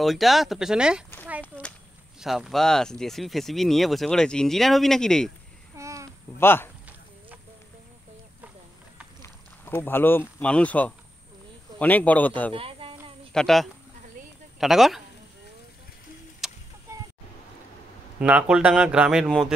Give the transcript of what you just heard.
ওইটা তোর পেছনে? সাবাস, জেসিবি ফেসিবি নিয়ে বসে পড়েছে। ইঞ্জিনিয়ার হবি নাকি রে? বাহ, খুব ভালো মানুষ হ, অনেক বড় হতে হবে। টাটা টাটা কর। নাকলডাঙ্গা গ্রামের মধ্যে।